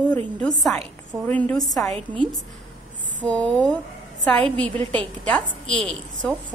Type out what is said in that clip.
4 into side. 4 into side means 4 side we will take it as A. So